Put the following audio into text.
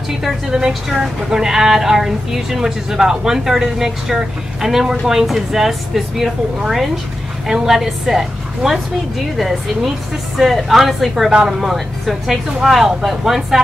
2/3 of the mixture. We're going to add our infusion, which is about 1/3 of the mixture, and then we're going to zest this beautiful orange and let it sit. Once we do this, it needs to sit, honestly, for about a month. So it takes a while, but once that